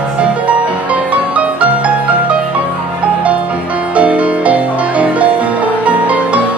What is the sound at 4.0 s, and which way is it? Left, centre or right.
Music, right.